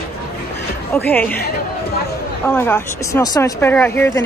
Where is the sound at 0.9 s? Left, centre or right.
Centre.